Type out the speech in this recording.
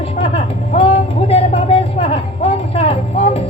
স্বাহা, ওম ভূতের বাবে স্বাহা, ওম স্বাহা, ওম।